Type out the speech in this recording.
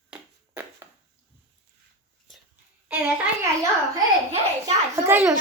Evet, hayır, hey, hey, Arkadaşlar.